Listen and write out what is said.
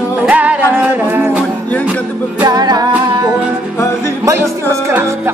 Al die rappers moet een kant te beweeg, want ons is die My stem is kragtig.